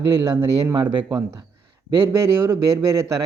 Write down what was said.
ಆಗಲಿಲ್ಲ ಅಂದರೆ ಏನು ಮಾಡಬೇಕು ಅಂತ. ಬೇರೆ ಬೇರೆಯವರು ಬೇರೆ ಬೇರೆ ಥರ.